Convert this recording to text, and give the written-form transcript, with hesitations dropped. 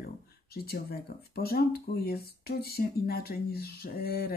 Życiowego. W porządku jest czuć się inaczej niż